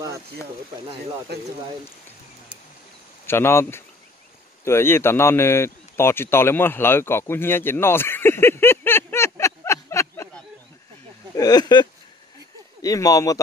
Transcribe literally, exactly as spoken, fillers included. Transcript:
Cho nó tuổi gì tao nó nè to chỉ to lên mà lỡ có cũng nhia chỉ nó. Ít mò một.